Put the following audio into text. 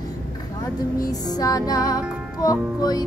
Kad mi sanak pokoj.